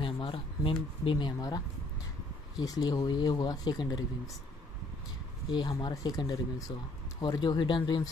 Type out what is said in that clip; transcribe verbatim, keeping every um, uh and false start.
है हमारा, main beam है हमारा, इसलिए हो ये हुआ सेकेंडरी बीम्स, ये हमारा सेकेंडरी बीम्स हुआ। और जो हिडन बीम्स।